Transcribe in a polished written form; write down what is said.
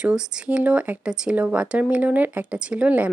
Juice ছিল, একটা ছিল ওয়াটারমেলনের, একটা ছিল লেমন।